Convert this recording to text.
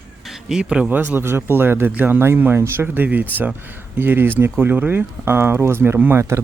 І привезли вже пледи для найменших. Дивіться, є різні кольори, а розмір метр.